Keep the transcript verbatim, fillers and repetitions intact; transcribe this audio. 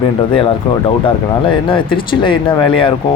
அப்படின்றது எல்லாருக்கும் ஒரு டவுட்டாக இருக்கனால, என்ன திருச்சியில் என்ன வேலையாக இருக்கும்?